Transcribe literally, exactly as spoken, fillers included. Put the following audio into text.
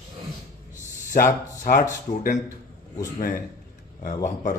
सात साठ स्टूडेंट उसमें वहाँ पर।